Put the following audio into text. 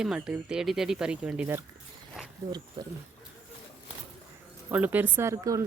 மாட்டேங்குது, தேடி தேடி பறிக்க வேண்டியதாக இருக்குது. இது இருக்கு பாருங்க, ஒன்று பெருசாக இருக்குது, ஒன்று.